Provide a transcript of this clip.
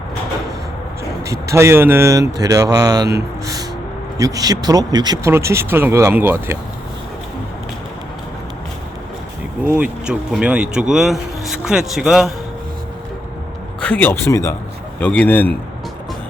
뒷타이어는 대략 한 60%? 60% 70% 정도 남은 것 같아요. 그리고 이쪽 보면 이쪽은 스크래치가 크게 없습니다. 여기는.